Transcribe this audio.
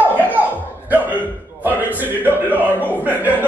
You know. Double. Fabric City double R movement.